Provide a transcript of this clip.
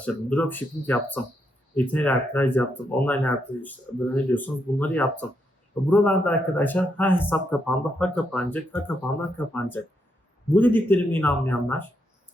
Dropshipping yaptım. Retail arbitraj yaptım. Online arbitraj, işte ne diyorsunuz, bunları yaptım. Buralarda arkadaşlar ha hesap kapandı, ha kapanacak, ha kapandı, ha kapanacak. Bu dediklerime inanmayanlar.